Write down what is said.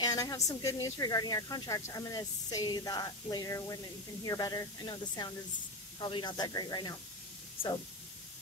And I have some good news regarding our contract. I'm going to say that later when you can hear better. I know the sound is probably not that great right now. So.